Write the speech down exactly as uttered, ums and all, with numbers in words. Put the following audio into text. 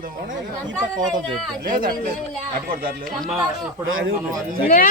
ఈ పక్క అవతల చేద్దాం. లేదు, అట్లేదు. అటు కూడా దారి లేదు. అమ్మా, ఇప్పుడు మనం అన్ని.